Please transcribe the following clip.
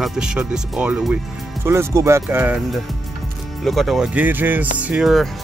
Have to shut this all the way. So let's go back and look at our gauges here.